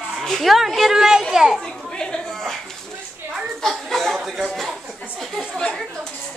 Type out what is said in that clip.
You aren't gonna make it. Yeah, I don't think I'm.